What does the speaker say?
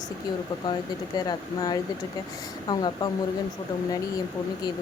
ஒரு பக்கம் அழுதுட்டுருக்க, ரத்னா அழுதுட்டுருக்க, அவங்க அப்பா முருகன் ஃபோட்டோ முன்னாடி என் பொண்ணுக்கு எதுவும்.